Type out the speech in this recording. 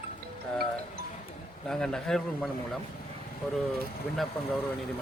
நாங்கள் நகர்வு மனு மூலம் ஒரு விண்ணப்பம் கௌரவ.